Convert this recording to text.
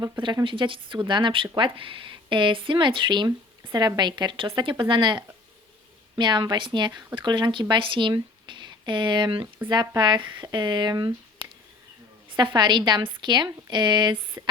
Bo potrafią się dziać cuda, na przykład Symmetry Sarah Baker, czy ostatnio poznane miałam właśnie od koleżanki Basi zapach Safari damskie z